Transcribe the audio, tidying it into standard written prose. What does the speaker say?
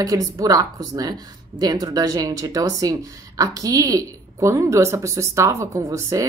Aqueles buracos, né, dentro da gente. Então, assim, aqui, quando essa pessoa estava com você,